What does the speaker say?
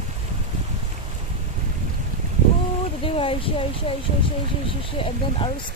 Oh, tate aishe, aishe, aishe, and then aru.